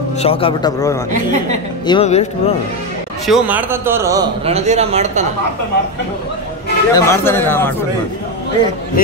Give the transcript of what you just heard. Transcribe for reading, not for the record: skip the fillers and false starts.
Shock ಆಗ್ಬಿಟ್ಟ bro ಇವ. Waste bro. Shiva ಮಾಡ್ತಾನ ತೋರು, ರಣಧೀರ ಮಾಡ್ತಾನ. ಮಾಡ್ತಾನೆ, ಮಾಡ್ತಾನೆ.